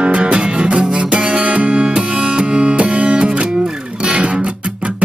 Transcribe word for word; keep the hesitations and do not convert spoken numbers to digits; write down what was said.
(no speech)